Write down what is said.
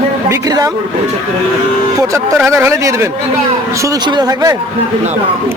বিক্রি দাম 75,000 হলে দিয়ে দেবেন। সুযোগ সুবিধা থাকবে? না।